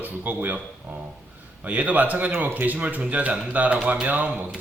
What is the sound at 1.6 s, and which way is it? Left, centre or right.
A man's voice, right.